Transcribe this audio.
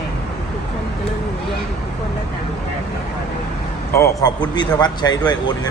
ทุกคนเจริญรุ่งเรืองทุกคนนะจ๊ะ โอ้ขอบคุณพี่ธวัชชัยด้วยโอนเงิน